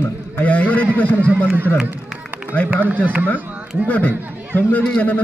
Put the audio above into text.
అవి హైయర్ ఎడ్యుకేషన్కి సంబంధించినవి, అవి ప్రామిస్ చేస్తున్నా. ఇంకోటి 9, 8.